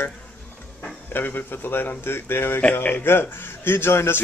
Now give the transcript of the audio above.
Everybody put the light on. There we go. Good. He joined us.